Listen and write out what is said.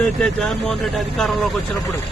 అయితే జగన్మోహన్ రెడ్డి అధికారంలోకి వచ్చినప్పుడు.